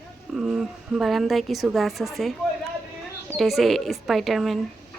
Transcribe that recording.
বারান্দায় কিছু গাছ আছে। এটা হচ্ছে স্পাইডারম্যান।